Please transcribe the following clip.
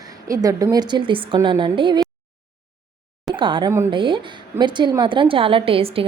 ఈ దొడ్డు మిర్చీలు తీసుకున్నానండి. ఇవి కారం ఉండయి, మిర్చీలు మాత్రం చాలా టేస్టీగా.